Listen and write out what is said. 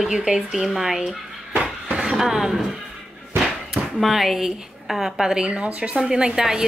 You guys be my padrinos or something like that, you